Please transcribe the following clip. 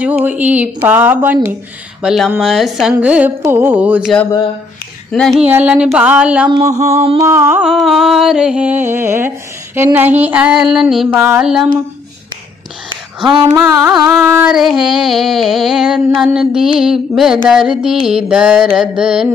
ई पाबनि बलम संग पूजब। नहीं अलन बालम हमार हे, नहीं अलन बालम हमार हे, ननदी बेदर्दी दर्द।